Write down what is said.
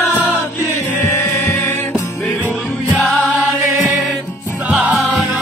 ဖြစ်လေကိုယူရတဲ့။